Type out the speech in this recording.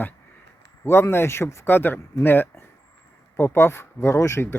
Главное, щоб в кадр не попав ворожий дрон.